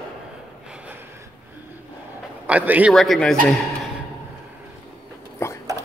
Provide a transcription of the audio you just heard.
I think he recognized me. Okay.